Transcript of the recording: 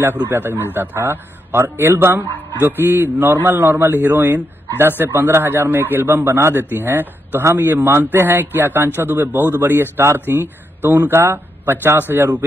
लाख रुपया तक मिलता था। और एल्बम जो कि normal normal heroine 10 से 15 हजार में एक एल्बम बना देती हैं, तो हम ये मानते हैं कि आकांक्षा दुबे बहुत बड़ी स्टार थी, तो उनका 50,000 रुपये।